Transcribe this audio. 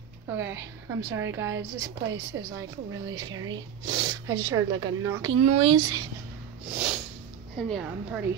Okay, I'm sorry guys, this place is like really scary. I just heard like a knocking noise. And yeah, I'm pretty